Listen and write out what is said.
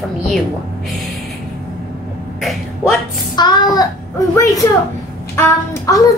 From you. What? Wait, so, all of